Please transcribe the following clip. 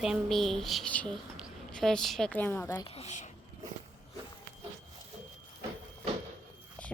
Pembe çiçek. Şöyle çiçeklerim oldu arkadaşlar.